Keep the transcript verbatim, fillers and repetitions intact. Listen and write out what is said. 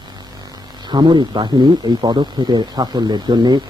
সামরিক বাহিনী এই পদক্ষেপের সাফল্যের জন্য।